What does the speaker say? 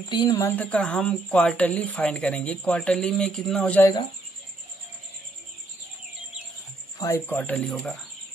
15 month का हम quarterly find करेंगे। क्वार्टरली में कितना हो जाएगा, 5 क्वार्टरली होगा।